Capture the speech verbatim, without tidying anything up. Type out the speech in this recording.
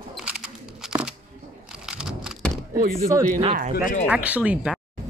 Oh, you didn't So D N F. bad. That's Good job. actually bad.